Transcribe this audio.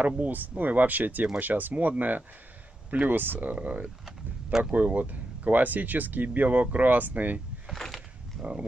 Арбуз, ну и вообще тема сейчас модная. Плюс такой вот классический бело-красный.